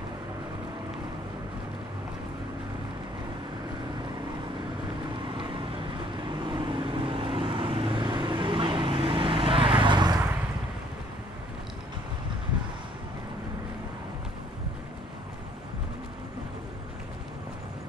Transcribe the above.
ดูไหม